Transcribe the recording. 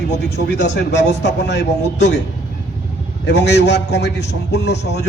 শ্রীমতী ছবি দাসের ব্যবস্থাপনা এবং উদ্যোগে এবং এই ওয়ার্ড কমিটির সম্পূর্ণ সহযোগিতা।